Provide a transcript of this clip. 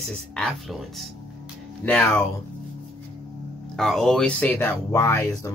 This is Affluence. Now, I always say that why is the